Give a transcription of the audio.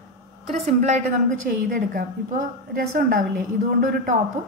ഇത്ര സിമ്പിളായിട്ട് നമുക്ക് ചെയ്തെടുക്കാം. ഇപ്പോൾ രസം ഉണ്ടാവില്ലേ? ഇതുകൊണ്ടൊരു ടോപ്പും.